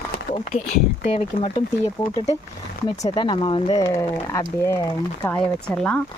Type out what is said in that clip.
Okay, தேவைக்கு மட்டும் டீயை போட்டுட்டு மிச்சத்தை நம்ம வந்து அப்படியே காய வச்சிடலாம்.